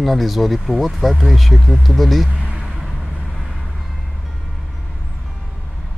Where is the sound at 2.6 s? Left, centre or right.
Centre.